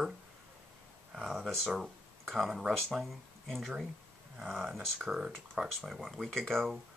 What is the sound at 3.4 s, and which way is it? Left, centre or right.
Speech, centre.